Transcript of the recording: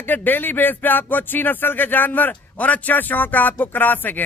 कि daily base पे आपको अच्छी नस्ल के जानवर और अच्छा शौक आपको करा सके।